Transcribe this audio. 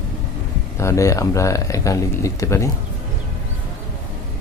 তাহলে আমরা এখানে লিখতে পারি।